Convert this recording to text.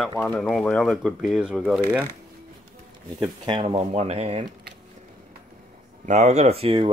That one and all the other good beers we've got here. You could count them on one hand. No, I've got a few.